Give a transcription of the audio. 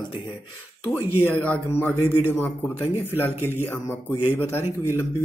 हैं। तो ये हम अगली वीडियो में आपको बताएंगे। फिलहाल के लिए हम आपको यही बता रहे हैं क्योंकि लंबी।